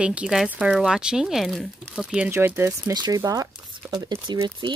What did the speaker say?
Thank you guys for watching, and hope you enjoyed this mystery box of Itzy Ritzy.